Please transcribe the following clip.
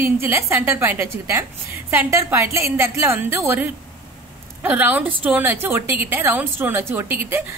இன்ச்சில் centre point வச்சுக்கிட்டேன். Centre பாயிண்ட்ல இந்த இடத்துல வந்து ஒரு ரவுண்ட் ஸ்டோன் வச்சு ஒட்டிக்கிட்டேன். ரவுண்ட் ஸ்டோன் வச்சு ஒட்டிக்கிட்டு.